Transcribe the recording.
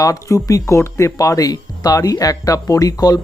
কারচুপি করতে পারে তারই একটা পরিকল্পনা।